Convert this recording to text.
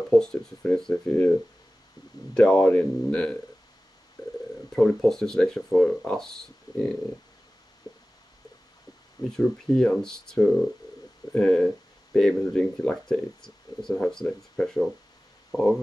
Positive. So for instance, if they are in probably positive selection for us Europeans to be able to drink lactate, so have selective pressure of.